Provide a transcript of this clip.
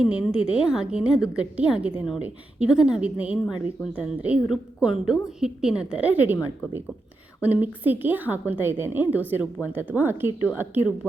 ನೆಂದಿದೆ, ಹಾಗೆಯೇ ಅದು ಗಟ್ಟಿಯಾಗಿದೆ ನೋಡಿ. ಇವಾಗ ನಾವು ಇದನ್ನ ಏನು ಮಾಡಬೇಕು ಅಂತಂದರೆ ರುಬ್ಕೊಂಡು ಹಿಟ್ಟಿನ ಥರ ರೆಡಿ ಮಾಡ್ಕೋಬೇಕು. ಒಂದು ಮಿಕ್ಸಿಗೆ ಹಾಕೊತಾ ಇದ್ದೇನೆ ದೋಸೆ ರುಬ್ಬುವಂಥ ಅಥವಾ ಅಕ್ಕಿ ಹಿಟ್ಟು ಅಕ್ಕಿ ರುಬ್ಬುವ.